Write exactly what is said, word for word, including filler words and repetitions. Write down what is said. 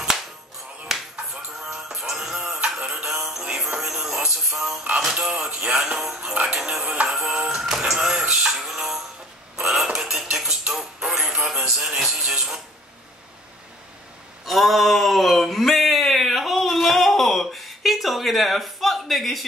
Call her, fuck around, fall in love, let her down, leave her in the lost and found. I'm a dog, yeah I know, I can never love her. And my ex, she would know. But I bet the dick was dope. Brody poppin' Xanax, he just want. Oh man, hold on. He talking that fuck nigga shit.